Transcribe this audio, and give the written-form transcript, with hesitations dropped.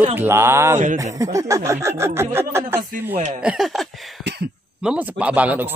Lang. Di ba naman naka-swimwear? Mama sa paabangan og.